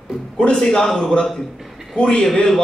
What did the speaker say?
குடிசைதான் ஒரு புறத்தில், கூறிய வேல்.